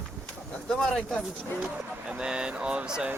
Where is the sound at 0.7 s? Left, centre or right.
Centre.